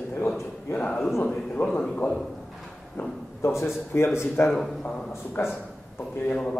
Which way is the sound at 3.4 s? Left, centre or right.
Left.